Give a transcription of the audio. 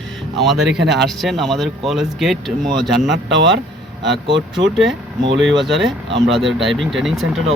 আমাদের এখানে আসছেন, আমাদের কলেজ গেট, জান্নাত টাওয়ার, কোর্ট রোডে, মৌলভীবাজারে আমাদের driving training centre.